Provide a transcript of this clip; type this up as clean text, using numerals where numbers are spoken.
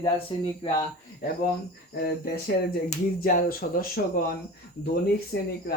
শ্রেণিকরা এবং দেশের যে গির্জার সদস্যগণ, ধনিক শ্রেণিকরা।